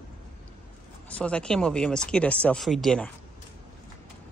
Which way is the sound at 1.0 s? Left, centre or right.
Centre.